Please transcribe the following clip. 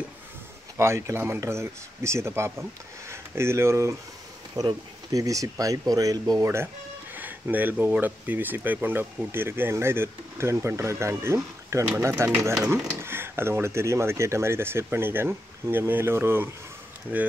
பாய்க்கலாமன்றது விஷயத்தை பார்ப்போம். இதில் ஒரு பிவிசி பைப், ஒரு எல்போவோட, இந்த எல்போவோட பிவிசி பைப் ஒன்றை பூட்டி இருக்குது. என்ன இது டேர்ன் பண்ணுறதுக்காண்டி, டேர்ன் பண்ணால் தண்ணி வரும், அது உங்களுக்கு தெரியும். அதுக்கேற்ற மாதிரி இதை செட் பண்ணிக்கேன். இங்கே மேலே ஒரு இது.